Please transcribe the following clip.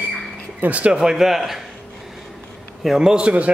and stuff like that. You know, most of us